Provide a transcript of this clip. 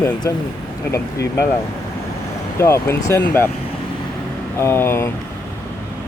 เหมือนเส้นขนมจีนบ้านเรา จะออกเป็นเส้นแบบ